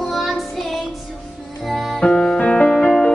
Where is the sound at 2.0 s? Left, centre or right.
Centre.